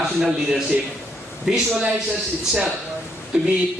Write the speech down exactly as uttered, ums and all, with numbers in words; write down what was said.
National leadership visualizes itself to be.